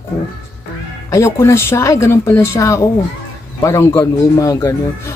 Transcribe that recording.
Ko. Ayaw ko na siya. Ay, ganun pala siya, oh. Parang ganun, mga ganun.